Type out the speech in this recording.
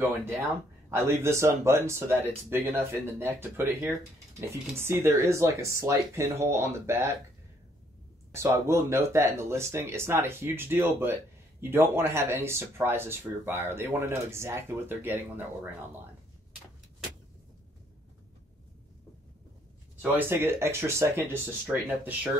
Going down, I leave this unbuttoned so that it's big enough in the neck to put it here. And if you can see, there is like a slight pinhole on the back. So I will note that in the listing. It's not a huge deal, but you don't want to have any surprises for your buyer. They want to know exactly what they're getting when they're ordering online. So always take an extra second just to straighten up the shirt.